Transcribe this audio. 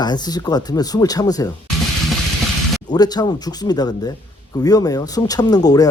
안 쓰실 것 같으면 숨을 참으세요. 오래 참으면 죽습니다. 근데 그 위험해요. 숨 참는 거 오래.